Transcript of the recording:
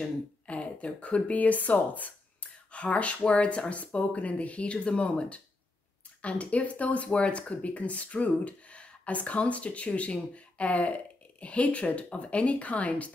There could be assaults. Harsh words are spoken in the heat of the moment. And if those words could be construed as constituting hatred of any kind,